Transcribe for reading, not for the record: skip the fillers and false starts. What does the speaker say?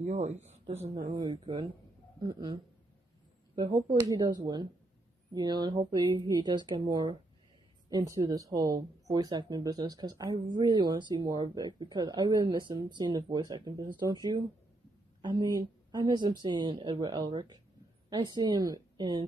Yoik, this is not really good. But hopefully he does win, you know, and hopefully he does get more into this whole voice acting business, because I really want to see more of it, because I really miss him seeing the voice acting business, don't you? I mean, I miss him seeing Edward Elric. I see him in